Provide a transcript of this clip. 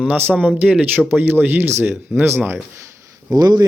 На самом деле, що поїло гільзи, не знаю. Лили.